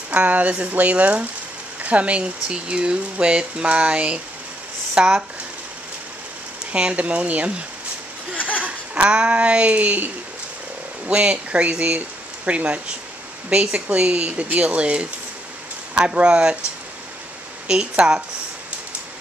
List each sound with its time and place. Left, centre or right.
0.1 s speech: right
6.7 s speech: right
8.4 s a sound: left
8.6 s speech: right
11.1 s speech: right
17.6 s speech: centre